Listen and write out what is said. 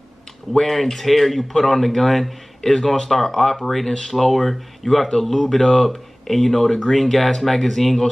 Wear and tear you put on the gun, it's gonna start operating slower. You have to lube it up, and you know, the green gas magazine gonna